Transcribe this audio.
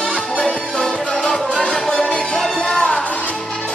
Un besito, los quiero a todos. Gracias por venir. Gracias.